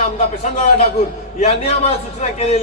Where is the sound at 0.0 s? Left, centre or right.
Left.